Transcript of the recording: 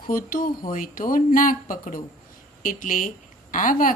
ખોટું હોય તો નાક પકડો. એટલે આ.